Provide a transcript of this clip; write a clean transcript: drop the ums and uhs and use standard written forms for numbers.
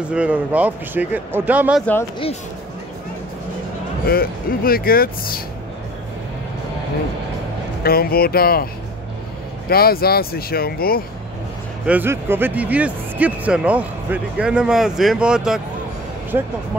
Sind wir darüber aufgestiegen und damals saß ich. Übrigens, irgendwo da. Da saß ich irgendwo. Der Südkurve, die Videos gibt's ja noch. Wenn ihr gerne mal sehen wollt, dann checkt doch mal.